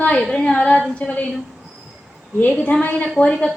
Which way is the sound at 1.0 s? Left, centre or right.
Left.